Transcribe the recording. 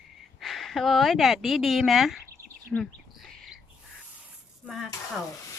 โอ้ยแดดดีดีไหม มาเข้า